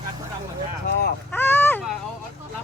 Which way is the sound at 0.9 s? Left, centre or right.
Left.